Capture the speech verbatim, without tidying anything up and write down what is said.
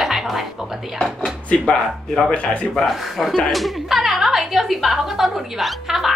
ขายเท่าไหร่ปกติอะ สิบบาทที่เราไปขายสิบบาทเข้าใจ ขนาดข้าวไข่เจียวสิบบาทเขาก็ต้นทุนกี่บาทห้าบาท